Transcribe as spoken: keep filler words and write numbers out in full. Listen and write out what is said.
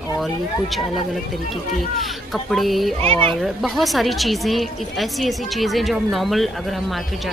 और ये कुछ अलग अलग तरीके के कपड़े और बहुत सारी चीज़ें, ऐसी ऐसी चीज़ें जो हम नॉर्मल अगर हम मार्केट।